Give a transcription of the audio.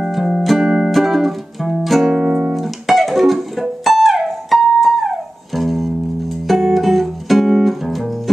(no speech)